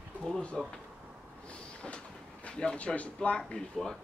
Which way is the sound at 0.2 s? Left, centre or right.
Centre.